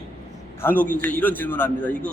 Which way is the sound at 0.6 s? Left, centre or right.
Centre.